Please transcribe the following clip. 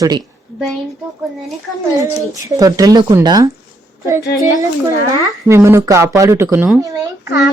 భయంతో కొందని కరుణించుడి. తొట్రిల్లకుండా తొట్రిల్లకుండా మిమ్మును కాపాడుటకును.